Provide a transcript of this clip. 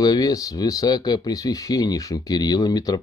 Главе с Высокопресвященнейшим Кириллом,